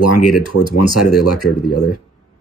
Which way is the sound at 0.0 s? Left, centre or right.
Left.